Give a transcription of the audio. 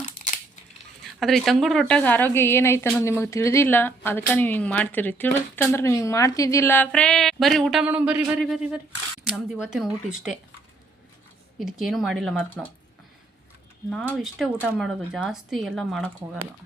ಆದರೆ ಈ ತಂಗುಡ್ ರೊಟ್ಟಾಗ ಆರೋಗ್ಯ ಏನೈತೆ ಅನ್ನೋದು ನಿಮಗೆ ತಿಳಿದಿಲ್ಲ, ಅದಕ್ಕೆ ನೀವು ಹಿಂಗೆ ಮಾಡ್ತೀರಿ. ತಿಳಿದಿತ್ತಂದ್ರೆ ನೀವು ಹಿಂಗೆ ಮಾಡ್ತಿದ್ದಿಲ್ಲ ಫ್ರೇ. ಬರ್ರಿ, ಊಟ ಮಾಡೋಣ, ಬರ್ರಿ ಬರ್ರಿ ಬರ್ರಿ ಬರ್ರಿ. ನಮ್ದು ಇವತ್ತಿನ ಊಟ ಇಷ್ಟೇ, ಇದಕ್ಕೇನು ಮಾಡಿಲ್ಲ. ಮತ್ತು ನಾವು ಇಷ್ಟೇ ಊಟ ಮಾಡೋದು, ಜಾಸ್ತಿ ಎಲ್ಲ ಮಾಡೋಕ್ಕೆ ಹೋಗಲ್ಲ.